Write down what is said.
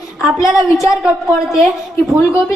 आपल्याला विचार पडते की फुलगोबी.